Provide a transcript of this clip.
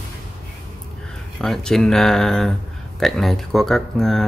Đó, trên cạnh này thì có các